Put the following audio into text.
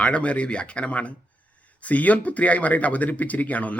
ആഴമേറിയ വ്യാഖ്യാനമാണ്. സിയോൻ പുത്രിയായി മറിയത്തെ അവതരിപ്പിച്ചിരിക്കുകയാണ്.